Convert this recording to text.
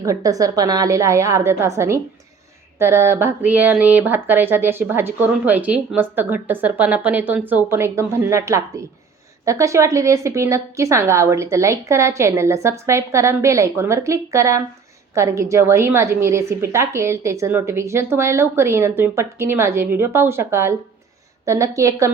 घट्टसरपणा आलेला आहे अर्ध्या तासाने. तर भाकरी आणि भात करायच्या आधी अशी भाजी करून ठेवायची, मस्त घट्टसरपणा पण येतो आणि चव पण एकदम भन्नाट लागते. तर कशी वाटली रेसिपी नक्की सांगा. आवडली तर लाईक करा, चॅनलला सबस्क्राईब करा, बेल आयकॉनवर क्लिक करा, कारण की जेव्हाही माझी मी रेसिपी टाकेल त्याचं नोटिफिकेशन तुम्हाला लवकर येईल आणि तुम्ही पटकीने माझे व्हिडिओ पाहू शकाल. तर नक्की एक.